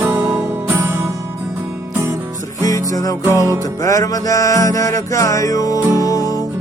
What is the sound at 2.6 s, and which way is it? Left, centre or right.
Music, left.